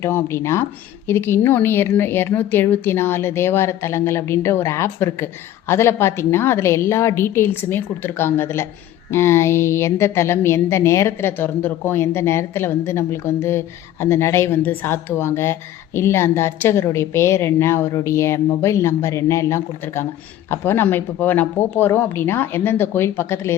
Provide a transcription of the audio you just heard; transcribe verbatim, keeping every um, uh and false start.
அப்படின்னா இதுக்கு இன்னொன்று இரநூ இரநூத்தி எழுபத்தி நாலு தேவார தலங்கள் அப்படின்ற ஒரு ஆப் இருக்குது. அதில் பார்த்திங்கன்னா அதில் எல்லா டீட்டெயில்ஸுமே கொடுத்துருக்காங்க. அதில் எந்த தலம் எந்த நேரத்தில் திறந்துருக்கும், எந்த நேரத்தில் வந்து நம்மளுக்கு வந்து அந்த நடை வந்து சாத்துவாங்க, இல்லை அந்த அர்ச்சகருடைய பேர் என்ன, அவருடைய மொபைல் நம்பர் என்ன, எல்லாம் கொடுத்துருக்காங்க. அப்போ நம்ம இப்போ நான் போக போகிறோம் அப்படின்னா எந்தெந்த கோயில் பக்கத்தில்.